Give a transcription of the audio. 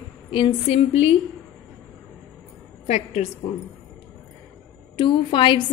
In simply factors form. 2 5